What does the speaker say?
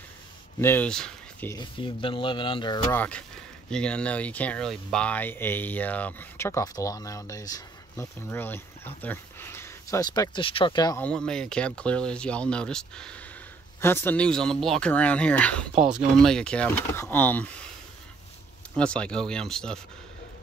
News, if you've been living under a rock, you're gonna know you can't really buy a truck off the lot nowadays. Nothing really out there. So I spec'd this truck out. I went mega cab, clearly, as y'all noticed. That's the news on the block around here. Paul's going mega cab. That's like OEM stuff.